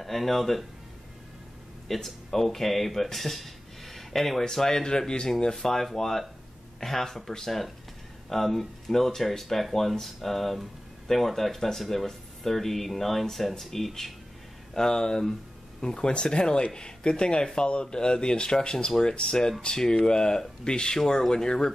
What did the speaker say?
I know that it's okay, but anyway, so I ended up using the 5 watt, 0.5% military spec ones. They weren't that expensive. They were 39 cents each. And coincidentally, good thing I followed the instructions where it said to be sure when you're